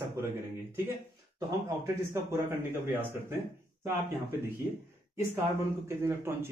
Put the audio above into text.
पूरा करेंगे, ठीक है। तो हम ऑक्टेट इसका पूरा करने का प्रयास करते हैं। तो आप यहाँ पे देखिए, इस कार्बन को कितने इलेक्ट्रॉन चाहिए?